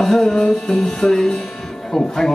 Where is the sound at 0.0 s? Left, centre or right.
Centre.